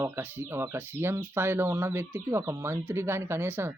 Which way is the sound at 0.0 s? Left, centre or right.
Right.